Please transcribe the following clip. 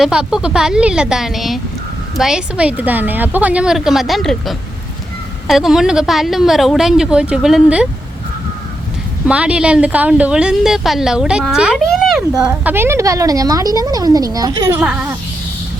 பப்புக்கு பல் இல்லை தானே, வயசு போயிட்டு தானே, அப்போ கொஞ்சம் இறுக்கமாக தான் இருக்கும். அதுக்கு முன்னுக்கு பல்லும் வர உடைஞ்சு போச்சு, விழுந்து மாடியிலேருந்து கவுண்டு விழுந்து பல்ல உடைச்சு. மாடியில இருந்தோ? அப்போ என்னட்டு பல்ல உடைஞ்ச? மாடியிலேருந்து விழுந்து நீங்கள்?